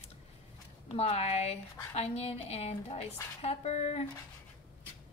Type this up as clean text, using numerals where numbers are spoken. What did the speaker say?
My onion and diced pepper.